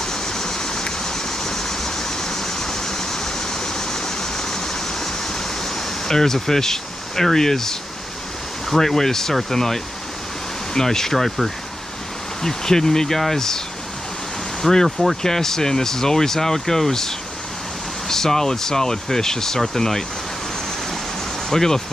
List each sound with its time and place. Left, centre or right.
0.0 s a sound: centre
5.8 s speech: centre
12.4 s speech: centre
14.6 s speech: centre
21.5 s speech: centre